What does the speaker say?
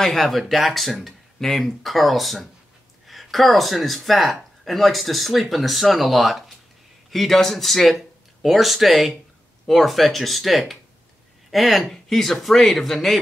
I have a dachshund named Karlson. Karlson is fat and likes to sleep in the sun a lot. He doesn't sit or stay or fetch a stick. And he's afraid of the neighbor.